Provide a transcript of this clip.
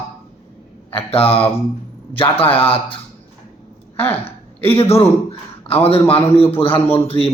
একটা যাতায়াত। হ্যাঁ, এই যে ধরুন আমাদের মাননীয় প্রধানমন্ত্রী।